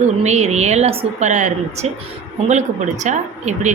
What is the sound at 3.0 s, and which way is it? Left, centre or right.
Speech, right.